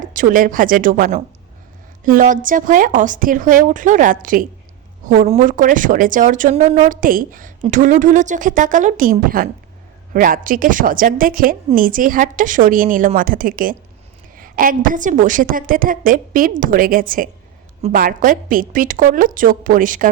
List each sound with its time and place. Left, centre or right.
0.1 s a woman's voice: right